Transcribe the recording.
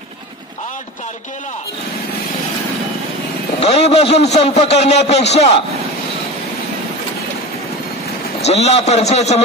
8 तारखेला घरी बसून संप करण्यापेक्षा जिल्हा परिषद.